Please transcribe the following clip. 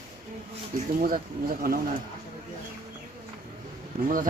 কিন্তু মোজা মোজা খাও না মোজা।